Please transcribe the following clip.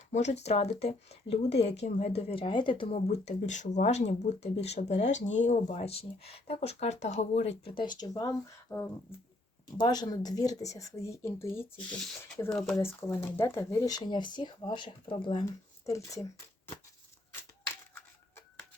Можуть зрадити люди, яким ви довіряєте, тому будьте більш уважні, будьте більш обережні і обачні. Також карта говорить про те, що вам бажано довіритися своїй інтуїції, і ви обов'язково знайдете вирішення всіх ваших проблем. Тельці.